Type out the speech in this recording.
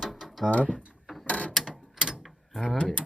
Ha? Ha?